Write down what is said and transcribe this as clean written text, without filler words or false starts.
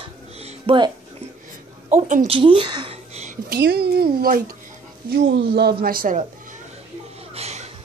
But OMG, if you like, you'll love my setup.